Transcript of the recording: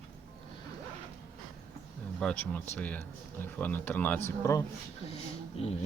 Бачимо, це є iPhone 13 Pro. І